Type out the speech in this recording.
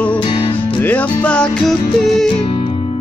If I could be.